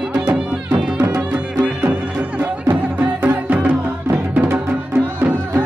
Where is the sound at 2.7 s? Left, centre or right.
Right.